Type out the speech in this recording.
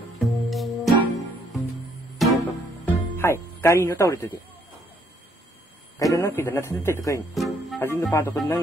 ꯍꯥꯏ, ꯀꯔꯤꯅꯣ ꯇꯧꯔꯤꯗꯨꯗꯤ? ꯀꯩꯅꯣ ꯅꯪ ꯇꯧꯔꯤꯗꯣ? ꯅꯊꯟꯇ ꯇꯧꯔꯤꯗꯣ ꯀꯩꯅꯣ? ꯍꯧꯖꯤꯛ ꯅꯨꯄꯥꯗꯣ ꯅꯪ।